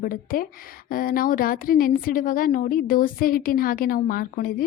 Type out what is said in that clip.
ಬಿಡುತ್ತೆ. ನಾವು ರಾತ್ರಿ ನೆನೆಸಿಡುವಾಗ ನೋಡಿ ದೋಸೆ ಹಿಟ್ಟಿನ ಹಾಗೆ ನಾವು ಮಾಡ್ಕೊಂಡಿದ್ವಿ.